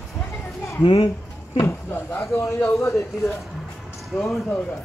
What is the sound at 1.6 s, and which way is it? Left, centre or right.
Speech, left.